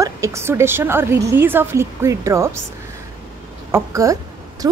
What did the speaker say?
Exudation or release of liquid drops occur through.